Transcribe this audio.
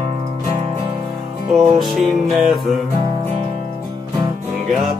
Oh, she never got.